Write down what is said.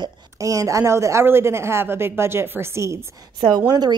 And I know that I really didn't have a big budget for seeds. So one of the